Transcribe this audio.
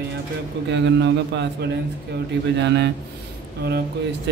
यहाँ पे आपको क्या करना होगा, password and security पे जाना है और आपको इस।